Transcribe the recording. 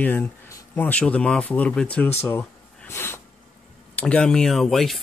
And I want to show them off a little bit too. So I got me a white